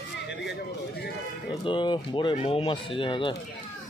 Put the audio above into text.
এটা তো বড় মৌমাছি দেখা যায়।